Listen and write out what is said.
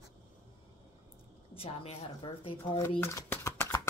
Jamia had a birthday party.